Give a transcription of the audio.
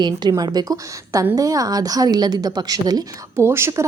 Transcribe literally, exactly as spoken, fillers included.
Entry ಮಾಡಬೇಕು. ತಂದೆಯ ಆಧಾರ್ ಇಲ್ಲದಿದ್ದ ಪಕ್ಷದಲ್ಲಿ ಪೋಷಕರ.